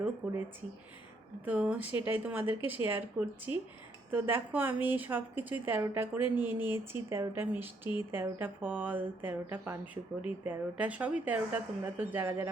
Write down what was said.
করেছি, তো সেটাই তোমাদেরকে শেয়ার করছি। তো দেখো আমি সব কিছুই 13টা করে নিয়ে নিয়েছি, 13টা মিষ্টি, 13টা ফল, 13টা পান সুপারি, 13টা, সবই 13টা। তোমরা তো যারা যারা